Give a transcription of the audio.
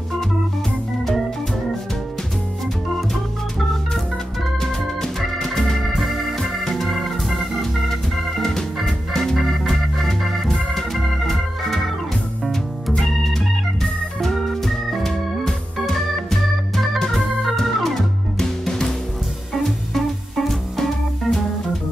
(no speech)